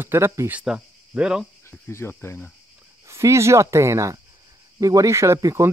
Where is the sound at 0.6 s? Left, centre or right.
Centre.